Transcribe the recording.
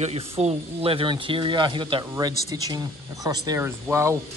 You got your full leather interior. You got that red stitching across there as well.